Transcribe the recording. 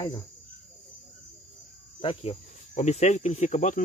Ó. Tá aqui, ó. Observe que ele fica botando.